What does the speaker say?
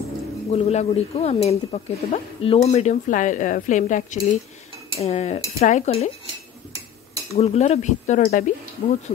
ଗୁଲଗୁଲା ଗୁଡ଼ିକୁ ଆମେ ଏମିତି ପକାଇଦେବା। ଲୋ ମିଡ଼ିୟମ୍ ଫ୍ଲେମ୍ରେ ଆକ୍ଚୁଆଲି ଫ୍ରାଏ କଲେ ଗୁଲଗୁଲାର ଭିତରଟା ବି ବହୁତ।